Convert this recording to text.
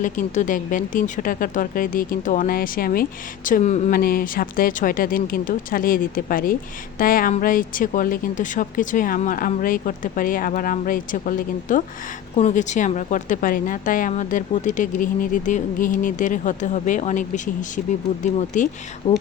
কিন্তু দেখবেন 300 টাকার তরকারি দিয়ে কিন্তু অনায়াসে আমি মানে সপ্তাহে 6টা দিন কিন্তু চালিয়ে দিতে পারি। তাই আমরা ইচ্ছে করলে কিন্তু সব কিছুই আমরাই করতে পারি, আবার আমরা ইচ্ছে করলে কিন্তু কোনো কিছুই আমরা করতে পারি না। তাই আমাদের প্রতিটা গৃহিণীদের হতে হবে অনেক বেশি হিসেবি, বুদ্ধিমতী ও।